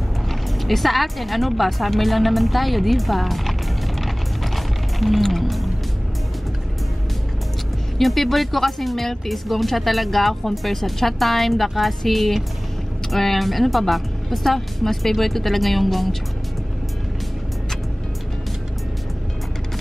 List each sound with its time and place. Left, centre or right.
0.3 s speech: centre
4.6 s music: centre
8.0 s speech: centre